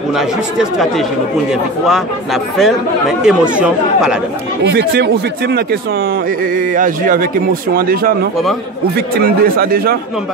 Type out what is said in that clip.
Pou n ajiste estrateji nou pou n gen viktwa, n ap fè l, men emosyon pa ladan l. Ou viktim nan kesyon aji avèk emosyon an deja, non? Kòman? Ou viktim de sa deja? Non, m pa.